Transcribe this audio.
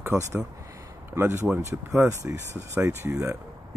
Costa, and I just wanted to personally say to you that